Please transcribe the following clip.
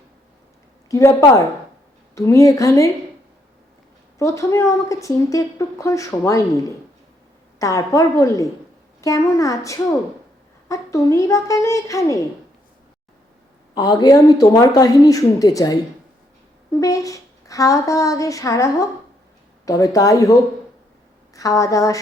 কি ব্যাপার, তুমি এখানে? প্রথমে ও আমাকে চিনতে একটুক্ষণ সময় নিলে, তারপর বললে, কেমন আছো? আর তুমিই বা কেন এখানে? আগে আমি তোমার কাহিনী শুনতে চাই। বেশ, খাওয়া দাওয়া আগে সারা হোক। তবে তাই হোক। খাওয়া দাওয়া।